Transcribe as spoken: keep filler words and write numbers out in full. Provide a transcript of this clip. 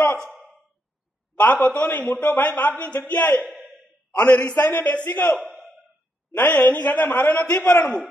બાપ હતો નહીં, મોટો ભાઈ બાપની જગ્યાએ, અને રિસાઈને બેસી ગયો, નહીં એની સાથે મારે નથી પરણવું.